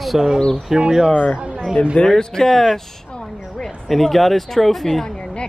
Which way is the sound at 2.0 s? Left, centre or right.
Left.